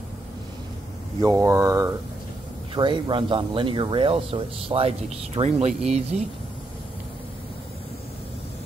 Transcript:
Your tray runs on linear rails, so it slides extremely easy.